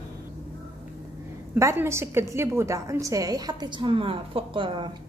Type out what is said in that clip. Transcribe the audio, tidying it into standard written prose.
بعد ما شكلت les boudins نتاعي حطيتهم فوق.